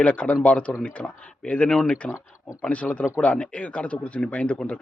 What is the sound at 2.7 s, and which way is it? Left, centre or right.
A man's voice, left.